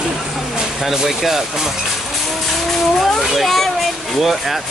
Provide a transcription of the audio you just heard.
Time to wake up. Come on. Where are we at right now? We're at